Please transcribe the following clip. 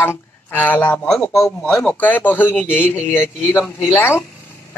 Là mỗi một cái bao thư như vậy thì chị Lâm Thị Láng.